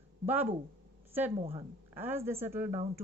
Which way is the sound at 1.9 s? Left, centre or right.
Centre.